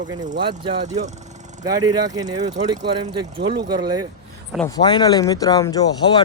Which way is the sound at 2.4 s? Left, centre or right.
Right.